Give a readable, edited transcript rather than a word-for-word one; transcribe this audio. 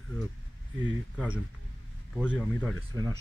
I kažem, pozivam i dalje sve naše.